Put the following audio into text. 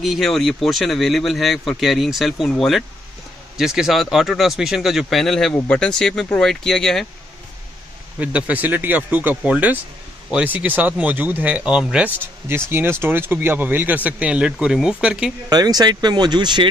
गई है और ये पोर्शन अवेलेबल है for carrying cell phone wallet, जिसके साथ ऑटो ट्रांसमिशन का जो पैनल है वो बटन शेप में प्रोवाइड किया गया है with the facility of 2 cup holders। और इसी के साथ मौजूद है आर्म रेस्ट, जिसकी इनर स्टोरेज को भी आप अवेल कर सकते हैं लिड को रिमूव करके। ड्राइविंग साइड पे मौजूद शेड।